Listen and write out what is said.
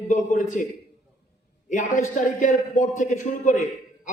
দল করেছে। এই 28 তারিখের পর থেকে শুরু করে।